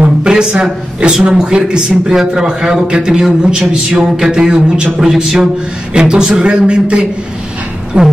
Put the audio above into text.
Empresa es una mujer que siempre ha trabajado, que ha tenido mucha visión, que ha tenido mucha proyección. Entonces realmente